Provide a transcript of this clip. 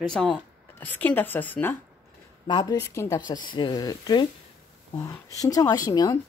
그래서 스킨답서스나 마블 스킨답서스를 신청하시면